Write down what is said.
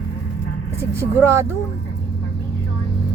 Sigurado.